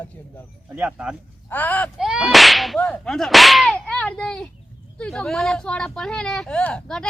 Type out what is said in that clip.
અલ્યા તારી. આ એ વાંધો. એ એ હરદઈ, તું તો મને છોડા પણ હે ને. એ. ગટે.